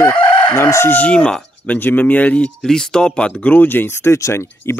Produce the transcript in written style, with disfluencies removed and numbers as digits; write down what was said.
Nam się zima. Będziemy mieli listopad, grudzień, styczeń i